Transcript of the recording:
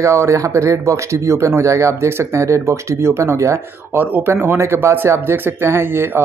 और यहाँ पे red box TV open हो जाएगा। आप देख सकते हैं red box TV open हो गया है। और ओपन होने के बाद से आप देख सकते हैं ये।